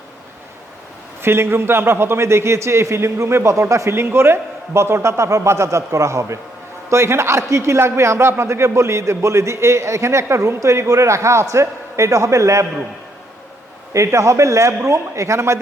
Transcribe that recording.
Feeling রুমটা আমরা প্রথমে দেখিয়েছি। এই ফিলিং রুমে বোতলটা ফিলিং করে বোতলটা তারপর বাজারজাত করা হবে। তো এখানে আর কি কি লাগবে আমরা আপনাদেরকে বলে দিই। এখানে একটা রুম তৈরি করে রাখা আছে, এটা হবে ল্যাব রুম। এটা হবে ল্যাব রুম। এখানে মধ্যে।